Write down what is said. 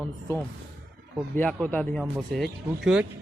So'm. Xo'p, bu yoqqa o'tadigan bo'lsak, bu ko'k.